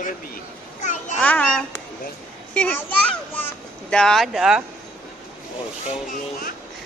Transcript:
Воробьи. Ага. Да? Да. Он шаурму.